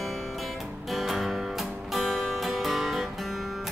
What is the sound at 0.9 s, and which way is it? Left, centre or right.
Music, centre.